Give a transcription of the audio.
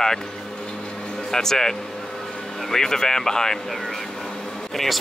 That's it. Leave the van behind. Getting as